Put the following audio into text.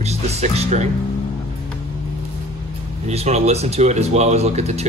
Which is the sixth string. And you just want to listen to it as well as look at the